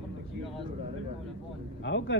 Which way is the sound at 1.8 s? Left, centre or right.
Left.